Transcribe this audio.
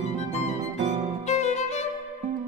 (no speech)